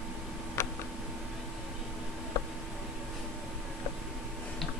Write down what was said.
(no speech)